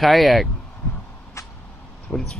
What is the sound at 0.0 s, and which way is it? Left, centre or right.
Speech, centre.